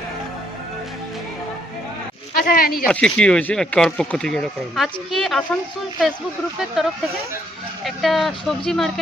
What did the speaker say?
আচ্ছা হ্যাঁ, নিয়ে আজকে কি হয়েছে, কার পক্ষ থেকে এটা করা হলো? আজকে আসানসোল ফেসবুক গ্রুপের তরফ থেকে একটা সবজি মার্কেট।